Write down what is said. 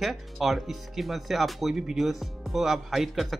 है। और इसकी मदद से आप कोई भी वीडियोस को आप हाइड कर सकते।